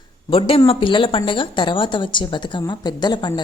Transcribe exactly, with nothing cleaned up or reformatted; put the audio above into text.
బొడ్డెమ్మ పిల్లల పండగ, తర్వాత వచ్చే బతుకమ్మ పెద్దల పండగ.